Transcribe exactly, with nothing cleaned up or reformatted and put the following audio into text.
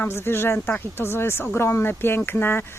W zwierzętach i to zoo jest ogromne, piękne.